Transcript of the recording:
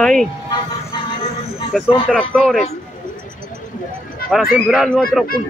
Ahí, que son tractores para sembrar nuestro cultivo.